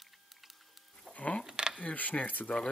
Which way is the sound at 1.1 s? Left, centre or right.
Left.